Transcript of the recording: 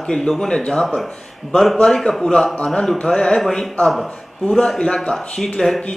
के लोगों ने जहां पर बर्फबारी का पूरा आनंद उठाया है, वहीं अब पूरा इलाका शीतलहर की